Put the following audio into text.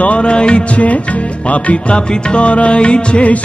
তরাইছে, পাপি তাপি তরাইছে।